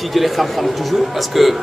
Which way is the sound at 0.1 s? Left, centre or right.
Centre.